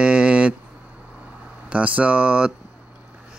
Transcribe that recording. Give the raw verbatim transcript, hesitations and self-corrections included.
넷, 다섯.